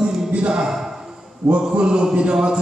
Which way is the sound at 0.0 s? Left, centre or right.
Centre.